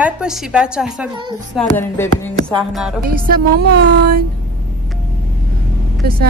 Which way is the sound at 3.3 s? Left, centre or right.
Right.